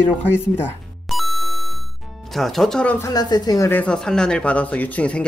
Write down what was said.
하겠습니다. 자, 저처럼 산란 세팅을 해서 산란을 받아서 유충이